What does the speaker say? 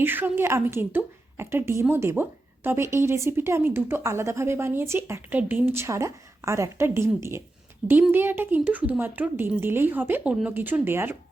এর সঙ্গে আমি কিন্তু একটা ডিমও দেব। তবে এই রেসিপিটা আমি দুটো আলাদাভাবে বানিয়েছি, একটা ডিম ছাড়া আর একটা ডিম দিয়ে। ডিম দেওয়াটা কিন্তু শুধুমাত্র ডিম দিলেই হবে, অন্য কিছু দেওয়ার।